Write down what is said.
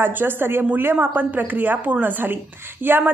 राज्यस्तरीय मूल्यमापन प्रक्रिया पूर्ण झाली. यामध्ये.